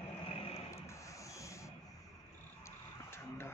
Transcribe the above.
ठंडा।